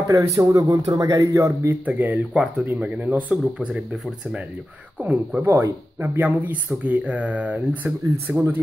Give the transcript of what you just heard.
L'avessimo avuto contro magari gli Orbit, che è il quarto team che nel nostro gruppo sarebbe forse meglio. Comunque, poi abbiamo visto che il secondo team.